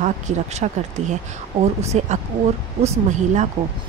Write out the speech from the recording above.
की रक्षा करती है और उस महिला को।